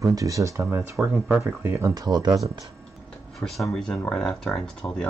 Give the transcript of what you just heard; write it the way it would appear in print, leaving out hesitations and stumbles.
Ubuntu system, and it's working perfectly until it doesn't. For some reason, right after I install the